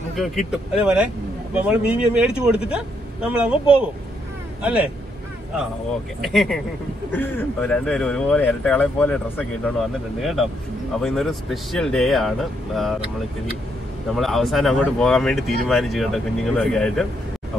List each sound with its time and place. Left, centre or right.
0.5 s speech: centre
6.2 s speech: centre
14.1 s speech: centre